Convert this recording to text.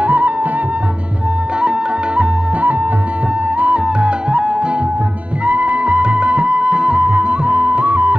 (no speech)